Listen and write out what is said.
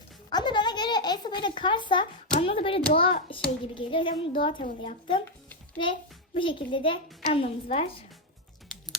Anna bana göre Elsa böyle karsa Anna da böyle doğa şey gibi geliyor. O yüzden doğa temalı yaptım. Ve bu şekilde de Anna'mız var.